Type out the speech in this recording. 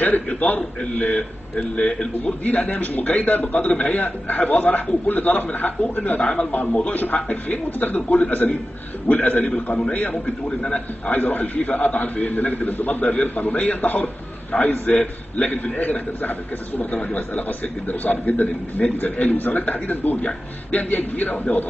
خارج إطار الأمور دي، لأنها مش مكايده بقدر ما هي حفاظ على حقوق كل طرف، من حقه انه يتعامل مع الموضوع، يشوف حقك فين وتستخدم كل الأساليب والاساليب القانونية. ممكن تقول ان أنا عايز أروح الفيفا اطعن في ان لجنة الانضباط ده غير قانونية، انت حر عايز، لكن في الآخر هتنسحب من كاس السوبر. طبعا دي مسألة قاسية جدا وصعبة جدا ان النادي زي الأهلي والزمالك تحديدا دول، يعني دي أندية كبيرة وانديه وطنية.